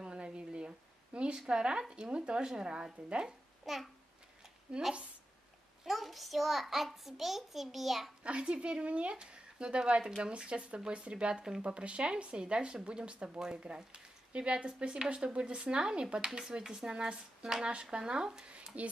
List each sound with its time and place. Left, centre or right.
0.0 s a sound: right
1.5 s speech: right
3.6 s a child's voice: centre
4.7 s speech: right
5.9 s a child's voice: centre
8.2 s speech: right
18.8 s speech: right